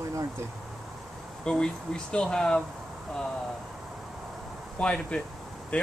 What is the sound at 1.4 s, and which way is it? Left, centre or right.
Speech, centre.